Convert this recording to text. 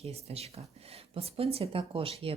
Кісточка. По спинці також є.